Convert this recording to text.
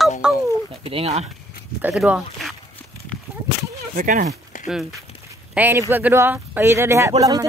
Kita tengok ah. Pukat kedua. Makan lah. Ni pukat kedua. Mari kita lihat bersama.